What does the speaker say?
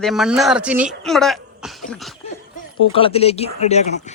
അതെ, മണ്ണ് നിറച്ചിനി നമ്മുടെ പൂക്കളത്തിലേക്ക് റെഡിയാക്കണം.